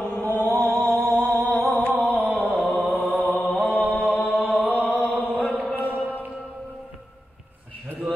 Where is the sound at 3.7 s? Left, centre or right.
Left.